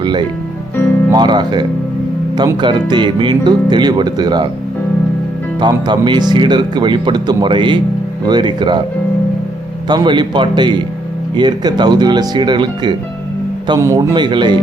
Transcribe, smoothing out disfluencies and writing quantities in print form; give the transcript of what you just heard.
இல்லை. மாறாக தம் கருத்தை மீண்டும் தெளிவுபடுத்துகிறார். தாம் தம்மை சீடருக்கு வெளிப்படுத்தும் முறையை விவரிக்கிறார். தம் வெளிப்பாட்டை ஏற்க தகுதியுள்ள சீடர்களுக்கு தம் உண்மைகளை